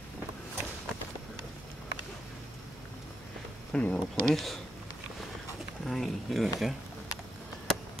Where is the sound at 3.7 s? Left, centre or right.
Left.